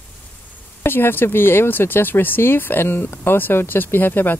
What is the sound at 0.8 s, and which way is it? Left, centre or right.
Speech, left.